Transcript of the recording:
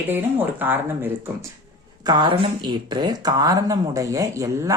ஏதேனும் ஒரு காரணம் இருக்கும். காரணம் ஏற்று காரணமுடைய எல்லா